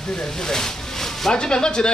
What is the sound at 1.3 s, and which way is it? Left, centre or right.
Speech, left.